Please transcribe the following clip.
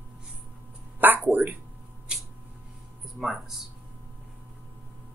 Backward is minus.